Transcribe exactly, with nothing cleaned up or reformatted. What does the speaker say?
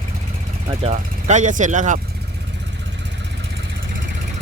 น่าจะใกล้จะเสร็จแล้วครับ